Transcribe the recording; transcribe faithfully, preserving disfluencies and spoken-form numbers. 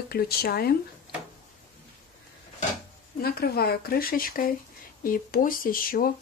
Выключаем. Накрываю крышечкой и пусть еще